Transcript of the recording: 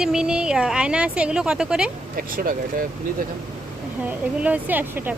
Mini আয়না আছে, এগুলো কত করে? 100 টাকা। এটা খুলে দেখান। হ্যাঁ, এগুলো হচ্ছে 100 টাকা।